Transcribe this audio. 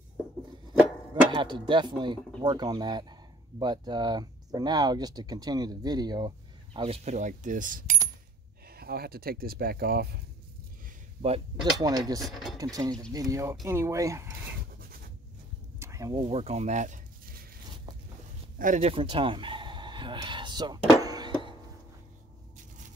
I'm going to have to definitely work on that, but for now, just to continue the video, I'll just put it like this. I'll have to take this back off, but just want to just continue the video anyway, and we'll work on that at a different time. So.